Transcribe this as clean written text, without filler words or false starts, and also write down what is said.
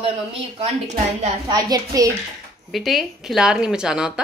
Mummy, you can't decline that. I get paid. बेटे खिलार नहीं मचाना होता।